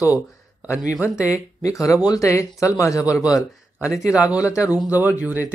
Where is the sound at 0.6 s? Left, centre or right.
Left.